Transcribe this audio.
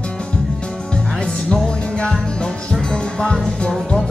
And it's snowing and no circle by for.